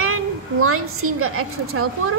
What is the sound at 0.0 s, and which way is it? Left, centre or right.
A woman's voice, right.